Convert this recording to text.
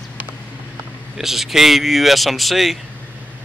This is KVU SMC.